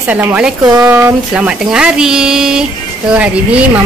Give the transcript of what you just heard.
Assalamualaikum. Selamat tengah hari. So hari ni Mama